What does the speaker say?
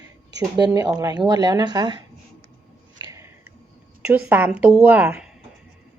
ชุดเบิ้ลไม่ออกหลายงวดแล้วนะคะ ชุด3ตัว